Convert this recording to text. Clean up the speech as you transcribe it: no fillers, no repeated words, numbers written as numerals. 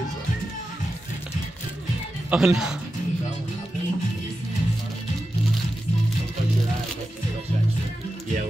Oh no. Don't touch your eyes, don't you touch that shit. Yeah.